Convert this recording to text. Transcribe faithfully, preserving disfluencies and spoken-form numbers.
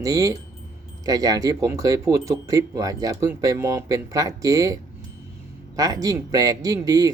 นี้ ก็อย่างที่ผมเคยพูดทุกคลิปว่าอย่าเพิ่งไปมองเป็นพระเก๊ พระยิ่งแปลกยิ่งดี